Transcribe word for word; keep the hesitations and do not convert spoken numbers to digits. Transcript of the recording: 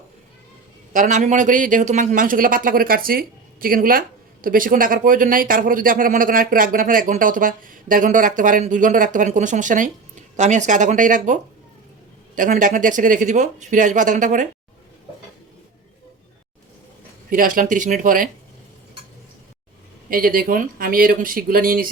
কারণ আমি মনে করি যেহেতু মাংসগুলো পাতলা করে কাটছি চিকেনগুলো, তো বেশিক্ষণ রাখার প্রয়োজন নাই। তারপরে যদি আপনারা মনে করেন একটু রাখবেন, আপনারা এক ঘন্টা অথবা দেড় ঘন্টা রাখতে পারেন, দুই ঘন্টা রাখতে পারেন, কোনো সমস্যা নেই। তো আমি আজকে আধা ঘন্টাই রাখবো। এখন আমি ঢাকনা দিয়ে এক সাইডে রেখে দিব, ফিরে আসবো আধা ঘন্টা পরে। ফিরে আসলাম তিরিশ মিনিট পরে। এই যে দেখুন, আমি এরকম শিকগুলো নিয়ে নিছি।